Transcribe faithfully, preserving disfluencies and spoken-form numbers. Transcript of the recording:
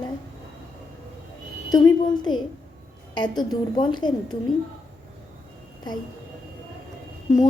তুমি বলতে, এত দুর্বল কেন তুমি? তাই। মন।